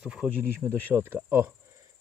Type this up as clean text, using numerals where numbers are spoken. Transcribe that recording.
Tu wchodziliśmy do środka. O!